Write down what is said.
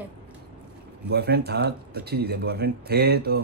Boyfriend था अच्छी चीज़ है, बॉयफ्रेंड थे तो।